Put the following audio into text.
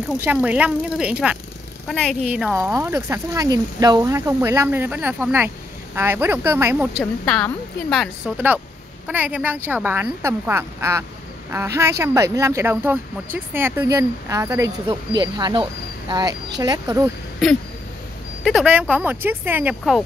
2015 nhé quý vị anh chị bạn. Con này thì nó được sản xuất 2000 đầu 2015 nên nó vẫn là form này. Đấy, với động cơ máy 1.8 phiên bản số tự động. Con này thì em đang chào bán tầm khoảng 275 triệu đồng thôi. Một chiếc xe tư nhân gia đình sử dụng, biển Hà Nội. Đấy, Chevrolet Cruze. Tiếp tục đây em có một chiếc xe nhập khẩu.